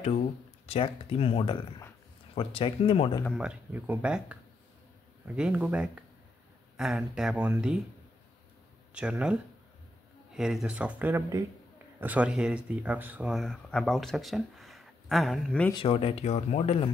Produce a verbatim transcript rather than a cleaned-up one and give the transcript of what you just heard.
To check the model number. For checking the model number, you go back, again go back and tap on the journal. Here is the software update, uh, sorry, here is the uh, about section, and make sure that your model number.